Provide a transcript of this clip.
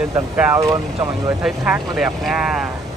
Lên tầng cao luôn cho mọi người thấy thác nó đẹp nha.